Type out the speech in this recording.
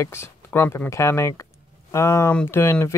Grumpy Mechanic. I'm doing a